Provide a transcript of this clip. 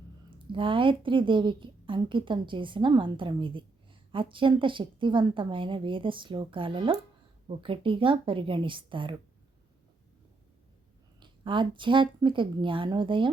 గాయత్రీదేవికి అంకితం చేసిన మంత్రం ఇది. అత్యంత శక్తివంతమైన వేద శ్లోకాలలో ఒకటిగా పరిగణిస్తారు. ఆధ్యాత్మిక జ్ఞానోదయం.